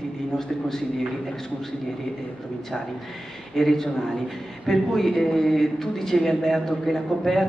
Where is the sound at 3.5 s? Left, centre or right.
Centre.